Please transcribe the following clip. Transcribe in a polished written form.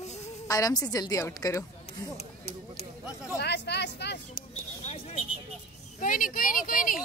आराम से जल्दी आउट करो। Fast fast fast. कोई नहीं कोई नहीं कोई नहीं।